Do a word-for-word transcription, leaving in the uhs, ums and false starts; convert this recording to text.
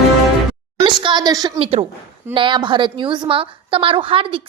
નમસ્કાર દર્શક મિત્રો, નયા ભારત ન્યૂઝમાં તમારું હાર્દિક.